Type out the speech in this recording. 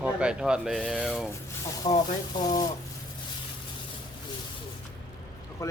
คอไก่ทอดเร็ว เอาคอไหมคอ